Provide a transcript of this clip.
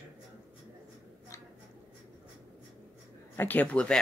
I can't believe that.